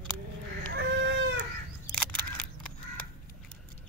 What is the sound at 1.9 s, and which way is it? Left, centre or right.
Single-lens reflex camera, centre.